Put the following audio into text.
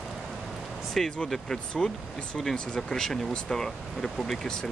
Se izvode pred sud i sudi im se za kršenje Ustava Republike Srbije.